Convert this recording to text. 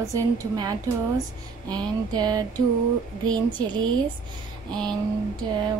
Tomatoes and 2 green chilies and